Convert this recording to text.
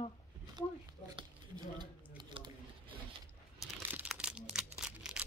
Why?